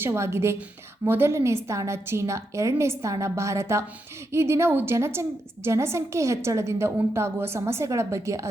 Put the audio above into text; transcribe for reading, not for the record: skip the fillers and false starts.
ದೇಶವಾಗಿದೆ. ಮೊದಲನೇ ಸ್ಥಾನ ಚೀನಾ, ಎರಡನೇ ಸ್ಥಾನ ಭಾರತ. ಈ ದಿನವು ಜನಸಂಖ್ಯೆ ಹೆಚ್ಚಳದಿಂದ ಉಂಟಾಗುವ ಸಮಸ್ಯೆಗಳ ಬಗ್ಗೆ.